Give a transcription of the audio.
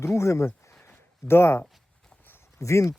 Другими. Да, він.